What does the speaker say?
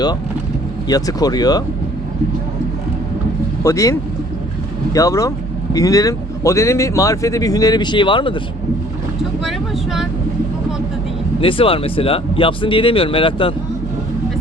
Yatı koruyor. Odin, yavrum, bir hünerim, Odin'in bir marifeti, bir hüneri, bir şeyi var mıdır? Çok var ama şu an o modda değil. Nesi var mesela? Yapsın diye demiyorum, meraktan.